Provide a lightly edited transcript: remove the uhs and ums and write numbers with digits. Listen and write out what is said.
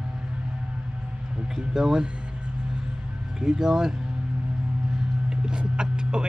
We'll keep going. Keep going. It's not going.